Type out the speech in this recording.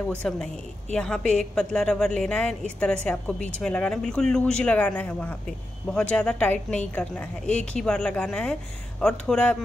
वो सब नहीं। यहाँ पे एक पतला रबर लेना है, इस तरह से आपको बीच में लगाना है, बिल्कुल लूज लगाना है वहाँ पे, बहुत ज़्यादा टाइट नहीं करना है, एक ही बार लगाना है। और थोड़ा।